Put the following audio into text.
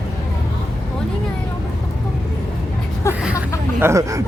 โอ้นี่ไงเราดูตรง เออ